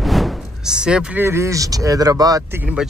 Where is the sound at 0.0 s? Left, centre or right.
Centre.